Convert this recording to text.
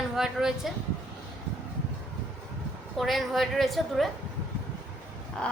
White রয়েছে, Korean white রয়েছে দূরে।